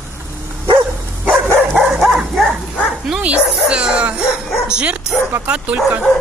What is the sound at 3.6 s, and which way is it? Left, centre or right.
Music, centre.